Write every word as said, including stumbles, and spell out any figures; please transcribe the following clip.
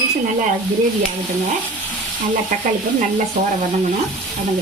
நிமிஷம் நல்லா கிரேவி ஆகட்டுங்க. நல்லா தக்காளி போட்டு நல்லா சோறை வதங்கணும். வதங்க.